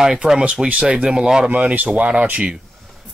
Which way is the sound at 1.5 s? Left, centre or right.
Right.